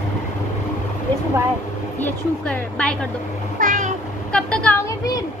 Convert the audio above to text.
Yeshu bye, Yeshu कर bye कर दो। बाय। कब तक आओगे फिर?